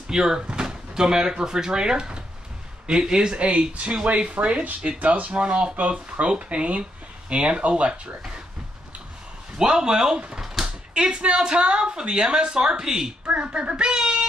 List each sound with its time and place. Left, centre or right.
0.1 s speech: centre
9.6 s speech: centre
13.4 s speech: right